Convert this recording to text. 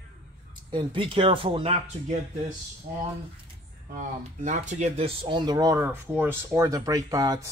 And be careful not to get this on the rotor, of course, or the brake pads.